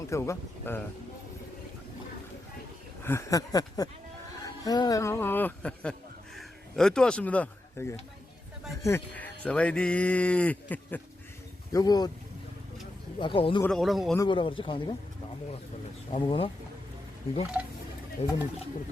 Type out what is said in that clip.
태우가? 예. 여기 또 왔습니다. 여기. ສະບາຍດີ. 요거 아까 어느 거라 그랬지, 강한이가? 아무거나 달랬어. 아무거나? 이거? 이거는.